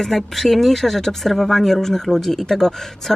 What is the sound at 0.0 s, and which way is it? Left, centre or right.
Speech, centre.